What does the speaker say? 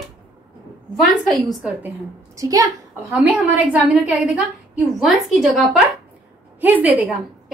Once का use करते हैं, ठीक है। अब हमें हमारा एग्जामिनर क्या देगा कि वंस की जगह पर his they देगा।